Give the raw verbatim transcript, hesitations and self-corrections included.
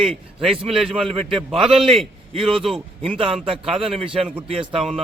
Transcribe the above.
Rice mill యజమానులు పెట్టే బాధల్ని ఈరోజు ఇంత అంత కాదనే విషయాన్ని గుర్తు చేస్తా ఉన్నా.